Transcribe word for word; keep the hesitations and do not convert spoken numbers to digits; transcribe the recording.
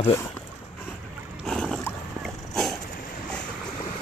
It.